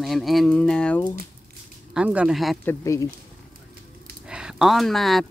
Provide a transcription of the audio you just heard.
And no, I'm going to have to be on my